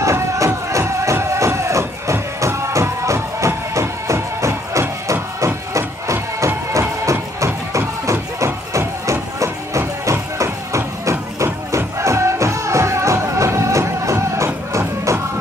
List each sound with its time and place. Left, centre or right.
0.0 s music: right